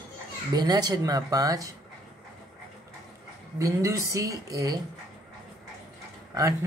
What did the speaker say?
2ના છેદમાં 5, બિંદુ સી એ 8.